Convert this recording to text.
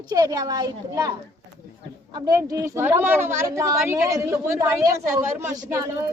ஏரியாவாயிட்டுல அப்படியே வருமானம் வரதுக்கு வழி கிடையாது. இந்த ஒரு வழி தான் சார் வருமானத்துக்கு.